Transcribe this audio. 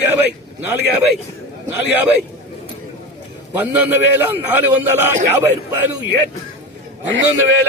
50, 450, 450, 19,450 రూపాయలు. 19,000.